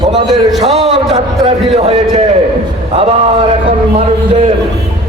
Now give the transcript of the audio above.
তোমাদের সব যাত্রা ঢিলে হয়েছে। আবার এখন মানুষদের।